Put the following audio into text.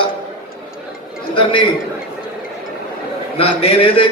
అందరినీ నేనేదైతే.